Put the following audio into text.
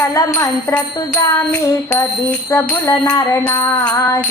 मंत्र तुझा मी कधीच भुलणार नाही.